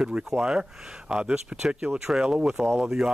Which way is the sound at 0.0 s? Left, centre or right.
Centre.